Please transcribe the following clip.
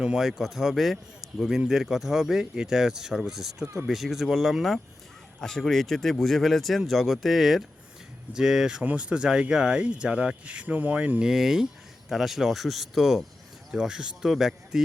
কৃষ্ণময় কথা হবে, গোবিন্দের কথা হবে, এটাই হচ্ছে সর্বশ্রেষ্ঠ। তো বেশি কিছু বললাম না, আশা করি এই চেয়ে বুঝে ফেলেছেন। জগতের যে সমস্ত জায়গায় যারা কৃষ্ণময় নেই তারা আসলে অসুস্থ। তো অসুস্থ ব্যক্তি।